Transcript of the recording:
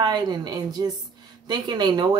And just thinking they know